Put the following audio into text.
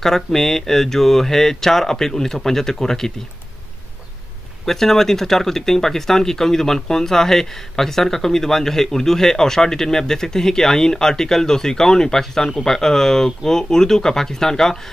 करक में जो है 4 अप्रैल 1975 को रखी थी। क्वेश्चन नंबर 304 को देखते हैं, पाकिस्तान की कौमी ज़ुबान कौन सा है? पाकिस्तान का कौमी ज़ुबान जो है उर्दू है। और शॉर्ट डिटेल में आप देख सकते हैं कि आइन आर्टिकल 251 में पाकिस्तान को उर्दू का पाकिस्तान का।